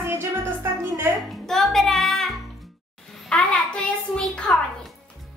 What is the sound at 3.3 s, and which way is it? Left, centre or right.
A child's voice, centre.